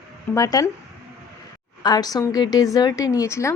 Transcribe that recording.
Mutton, আর সঙ্গে ডেজার্টে নিয়েছিলাম।